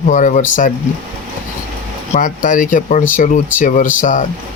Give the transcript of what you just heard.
ભારે વરસાદની. 5 તારીખે પણ શરૂ જ છે વરસાદ.